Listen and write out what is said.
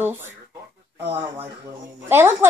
Oh, I don't like little They look like.